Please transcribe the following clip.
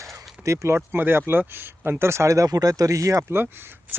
ते प्लॉटमध्ये आपलं अंतर 10.5 फूट आहे, तरीही आपलं.